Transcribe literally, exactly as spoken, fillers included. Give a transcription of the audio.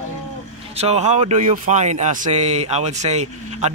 So how do you find as a, I would say, a